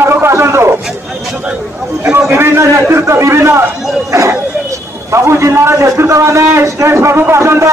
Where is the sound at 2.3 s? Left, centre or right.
Right.